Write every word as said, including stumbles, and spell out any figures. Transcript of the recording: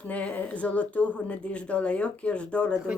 Не золотого не діждала, як я ждала.